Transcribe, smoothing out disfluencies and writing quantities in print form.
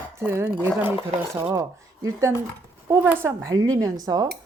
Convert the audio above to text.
같은 예감이 들어서 일단 뽑아서 말리면서.